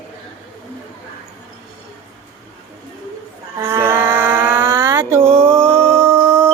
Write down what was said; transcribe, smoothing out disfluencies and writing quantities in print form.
สาธุ